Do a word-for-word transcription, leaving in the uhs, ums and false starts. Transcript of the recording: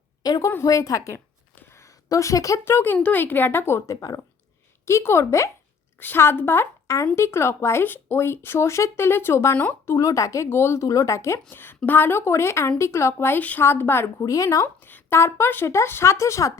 এরকম হয়ে থাকে, তো সেক্ষেত্রেও কিন্তু এই ক্রিয়াটা করতে পারো। কি করবে? সাতবার অ্যান্টি ক্লকওয়াইজ ওই সর্ষের তেলে চোবানো তুলোটাকে, গোল তুলোটাকে ভালো করে অ্যান্টি ক্লকওয়াইজ সাতবার ঘুরিয়ে নাও। তারপর সেটা সাথে সাথে।